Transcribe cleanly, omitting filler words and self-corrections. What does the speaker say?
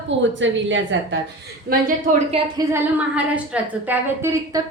पोहोचविल्या जातात. म्हणजे थोडक्यात हे झालं महाराष्ट्राचं. त्या व्यतिरिक्त.